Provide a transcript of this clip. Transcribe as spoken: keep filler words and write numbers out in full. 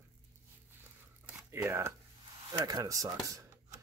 Yeah, that kind of sucks.